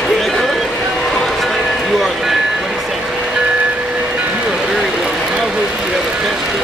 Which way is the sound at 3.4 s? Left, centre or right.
Right.